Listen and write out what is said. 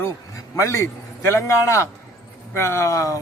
మళ్ళీ తెలంగాణ.